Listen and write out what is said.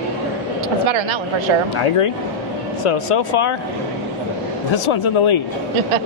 It's better than that one for sure. I agree. So far, this one's in the lead.